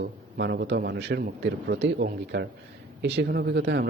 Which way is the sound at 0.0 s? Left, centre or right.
Right.